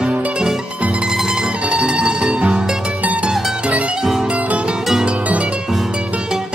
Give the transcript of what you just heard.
(no speech)